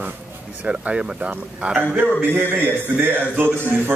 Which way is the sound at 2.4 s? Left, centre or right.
Right.